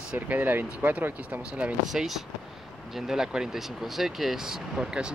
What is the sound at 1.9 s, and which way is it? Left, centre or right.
Speech, centre.